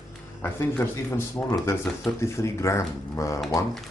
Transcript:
I think there's even smaller. There's a 33 gram one.